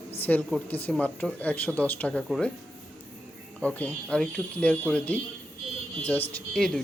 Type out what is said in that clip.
Sell করতেছি মাত্র 110 টাকা করে। ওকে, আর একটু ক্লিয়ার করে দিই, জাস্ট এই দুই।